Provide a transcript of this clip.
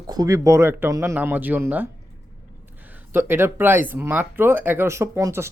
খুবই বড় একটা ওড়না, নামাজি ওড়না। তো এটার প্রাইস মাত্র 1150।